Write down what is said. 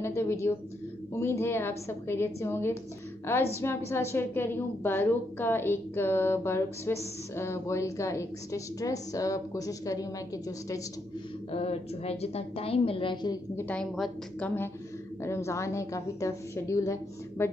Another video. उम्मीद है आप सब खैरियत से होंगे। आज मैं आपके साथ शेयर कर रही हूँ बारूक का एक बारूक स्विस वॉयल का एक स्टिच ड्रेस। कोशिश कर रही हूँ मैं कि जो स्टिच्ड जो है जितना टाइम मिल रहा है, क्योंकि टाइम बहुत कम है, रमज़ान है, काफ़ी टफ शेड्यूल है, बट।